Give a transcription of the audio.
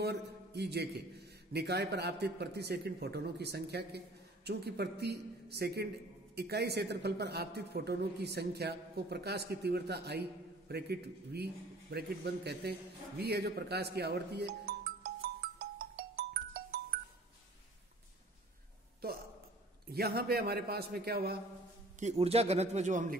और EJ के निकाय पर आपतित प्रति सेकंड फोटोनों की संख्या के, चूंकि प्रति सेकंड इकाई क्षेत्रफल पर आपतित फोटोनों की संख्या को प्रकाश की तीव्रता I bracket V bracket बंद कहते हैं। वी है जो प्रकाश की आवृत्ति है। तो यहां पे हमारे पास में क्या हुआ कि ऊर्जा घनत्व जो हम